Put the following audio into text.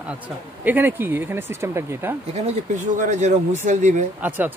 আচ্ছা, এখানে কি, এখানে সিস্টেমটা কি এটা? এখানে যে প্রেসার কুকারে যেরকম হুইসেল দিবে। আচ্ছা।